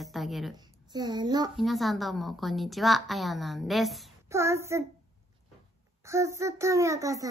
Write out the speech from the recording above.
ってあげる。せーの。皆さんどうもこんにちは、あやなんです。ポンス富岡さ。